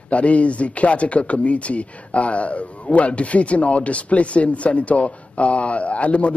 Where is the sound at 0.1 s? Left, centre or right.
Left.